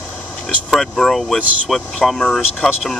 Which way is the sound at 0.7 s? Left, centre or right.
Centre.